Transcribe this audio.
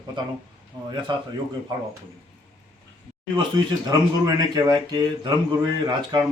પોતાનો યથાર્થ યોગ્ય ફાળો આપવો જોઈએ. એ વસ્તુ એ છે, ધર્મગુરુ એને કહેવાય કે ધર્મગુરુએ રાજકારણ.